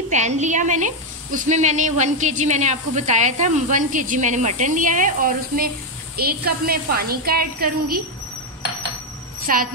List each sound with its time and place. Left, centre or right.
0.1 s speech: right
9.5 s speech: right